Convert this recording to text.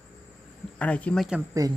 อะไรที่ไม่จำเป็น